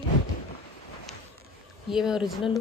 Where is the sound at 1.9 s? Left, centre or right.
Centre.